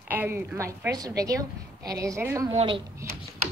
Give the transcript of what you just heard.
And my first video that is in the morning.